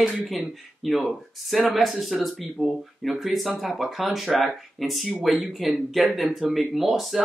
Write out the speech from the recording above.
You can, send a message to those people, create some type of contract and see where you can get them to make more sales.